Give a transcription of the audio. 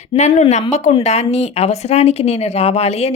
నన్ను నమ్మకుండా నీ అవసరానికి నేను రావాలి అని.